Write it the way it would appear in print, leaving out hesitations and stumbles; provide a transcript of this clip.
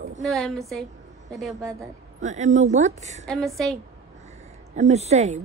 No, MSA. Video about that. Emma what? MSA. MSA.